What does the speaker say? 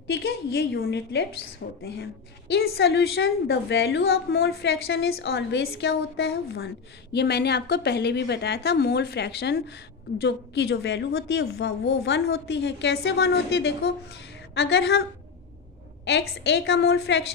ठीक है, ये यूनिटलेस होते हैं। In solution the value of mole fraction is always क्या होता है, 1। ये मैंने आपको पहले भी बताया था, मोल फ्रैक्शन जो वैल्यू होती है वो 1 होती है। कैसे 1 होती है, देखो अगर हम XA का मोल फ्रैक्शन